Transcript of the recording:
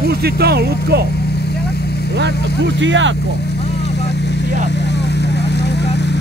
Pusti to, lutko! Pusti jako! Pusti jako.